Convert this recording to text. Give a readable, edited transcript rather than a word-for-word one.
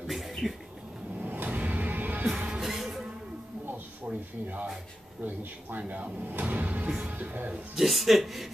Almost 40 feet high. Really think she climbed out? Depends. Just.